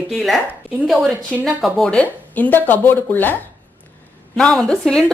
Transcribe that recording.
கீழே இங்க ஒரு சின்ன கபோர்டு. இந்த கபோர்டுக்குள்ள நான் வந்து சிலிண்டர்.